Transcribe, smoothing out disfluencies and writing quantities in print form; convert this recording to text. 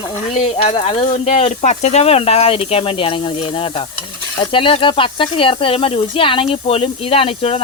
ഉള്ളി അതിന്റെ ഒരു പച്ചചവ ഉണ്ടാകാതിരിക്കാൻ വേണ്ടിയാണ് ഇങ്ങനെ ചെയ്യുന്നത് കേട്ടോ. ചിലതൊക്കെ പച്ചക്ക് ചേർത്ത് കഴിയുമ്പോൾ രുചിയാണെങ്കിൽ പോലും ഇതാണ് ഇച്ചിരി.